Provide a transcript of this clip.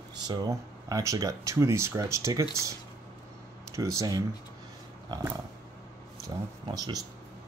So I actually got two of these scratch tickets, two of the same. So let's just